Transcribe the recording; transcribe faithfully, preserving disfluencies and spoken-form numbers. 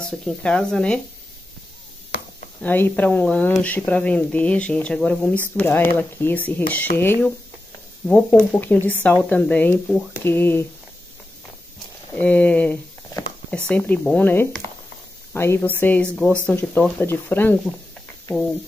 Aqui em casa, né? Aí, pra um lanche, pra vender, gente. Agora eu vou misturar ela aqui, esse recheio. Vou pôr um pouquinho de sal também, porque é, é sempre bom, né? Aí, vocês gostam de torta de frango? Ou